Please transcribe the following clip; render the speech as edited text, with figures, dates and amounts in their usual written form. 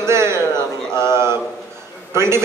வந்து 20.